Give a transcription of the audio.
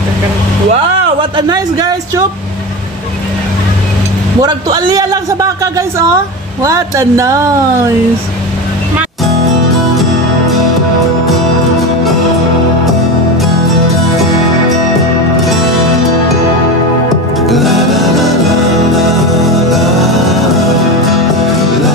Wow, what a nice guys, chop. Murag tualya lang sa baka guys, oh. What a nice.